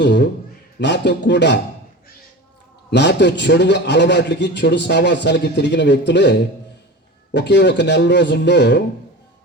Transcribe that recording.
నాతో కూడా నాతో చెడు అలవాట్లకి, చెడు సావాసాలకి తిరిగిన వ్యక్తులే ఒకే ఒక నెల రోజుల్లో.